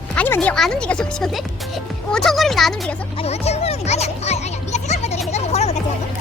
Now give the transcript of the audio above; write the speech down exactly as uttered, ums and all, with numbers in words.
아니면 니 안 움직였어 혹시 오늘? 오천 걸음이나 안 움직였어? 아니 오천 걸음이 아니야. 아니 아니야. 네가 세 걸음 걷더니 내가 걸어볼까 지금?